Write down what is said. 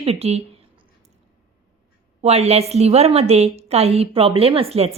वाढल्यास लिव्हरमध्ये काही प्रॉब्लेम असल्याचा.